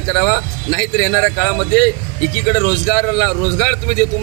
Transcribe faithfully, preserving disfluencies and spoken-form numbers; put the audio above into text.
करावा, नाहीतर येणाऱ्या काळामध्ये एकीकडे रोजगाराला रोजगार तुम्ही देतो.